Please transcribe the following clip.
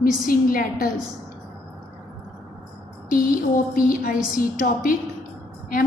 Missing letters. TOPIC topic.